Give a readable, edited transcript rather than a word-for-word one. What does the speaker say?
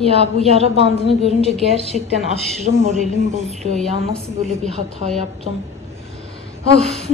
Ya bu yara bandını görünce gerçekten aşırı moralim bozuluyor ya. Nasıl böyle bir hata yaptım? Of.